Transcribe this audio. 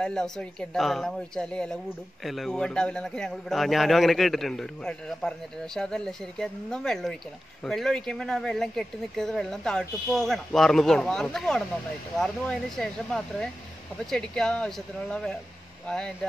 എല്ലാ ദിവസവും ഒഴിക്കണ്ട, വെള്ളം ഒഴിച്ചാൽ ഇല കൂടും, പൂവുണ്ടാവില്ല എന്നൊക്കെ ഞങ്ങൾ ഇവിടെ ഞാനും അങ്ങനെ കേട്ടിട്ടുണ്ട്, പറഞ്ഞിട്ടുണ്ട്. പക്ഷെ അതല്ല, ശരിക്കും എന്നും വെള്ളം ഒഴിക്കണം. വെള്ളം ഒഴിക്കുമ്പോൾ ആ വെള്ളം കെട്ടി നിൽക്കരുത്, വെള്ളം താഴ്ത്തു പോകണം, വാർന്നു പോകണം, വാർന്നു പോകണം നന്നായിട്ട്. വാർന്നു പോയതിന് ശേഷം മാത്രമേ അപ്പൊ ചെടിക്ക് ആ ആവശ്യത്തിനുള്ള അതിന്റെ.